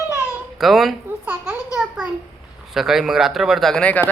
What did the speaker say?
काऊन? सकाळी झोपन. सकाळी मग रात्रभर जाग नाही का?